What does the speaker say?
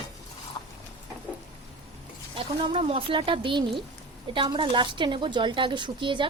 এখন আমরা মশলাটা দিইনি, এটা আমরা লাস্টে নেব, জলটা আগে শুকিয়ে যাক।